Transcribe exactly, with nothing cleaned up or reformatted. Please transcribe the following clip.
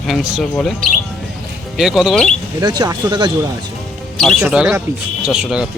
Hamster বলে। এ কত করে? এটা হচ্ছে আটশো টাকা জোড়া আছে। আটশো টাকা পিস। চারশো টাকা।